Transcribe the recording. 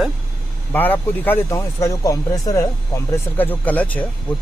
बाहर आपको दिखा देता हूँ, इसका जो कंप्रेसर है, कंप्रेसर का जो क्लच है वो।